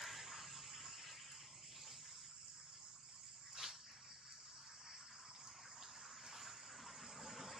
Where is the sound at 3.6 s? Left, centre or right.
Centre.